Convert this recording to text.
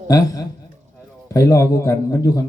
ฮะ ไผหล่อกว่ากัน มันอยู่ข้าง